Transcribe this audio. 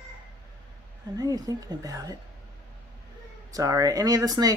I know you're thinking about it. It's alright. Any of the snakes.